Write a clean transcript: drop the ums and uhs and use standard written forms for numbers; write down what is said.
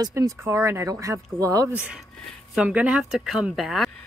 Husband's car and I don't have gloves, so I'm gonna have to come back.